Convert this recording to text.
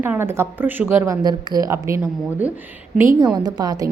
ஆனதுக்கப்புறம் சுகர் வந்திருக்கு அப்படின்னும் போது நீங்கள் வந்து பார்த்தீங்கன்னா.